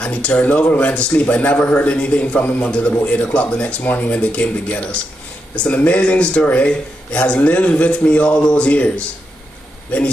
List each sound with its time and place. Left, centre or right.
0.0 s a man's voice: centre
2.0 s a man's voice: centre